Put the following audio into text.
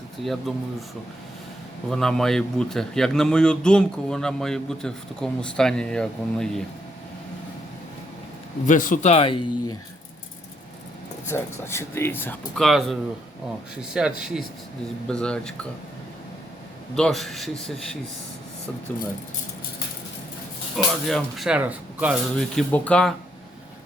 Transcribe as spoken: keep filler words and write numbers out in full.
Я думаю, що вона має бути, як на мою думку, вона має бути в такому стані, як воно є. Висота її. Це, значить, дивіться, показую. О, шістдесят шість десь без гачка. До шістдесяти шести сантиметрів. От я вам ще раз показую, які бока.